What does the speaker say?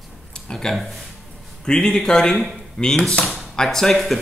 Okay. Greedy decoding means I take the